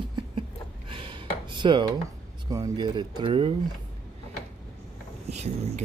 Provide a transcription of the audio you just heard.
So let's go and get it through. Here we go.